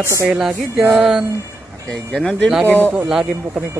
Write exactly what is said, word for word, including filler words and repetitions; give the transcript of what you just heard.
Po kayo lagi dyan. Okay, ganun din po. Lagi mo po, lagi mo po kami.